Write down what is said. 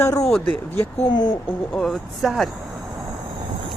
Народи, в якому цар.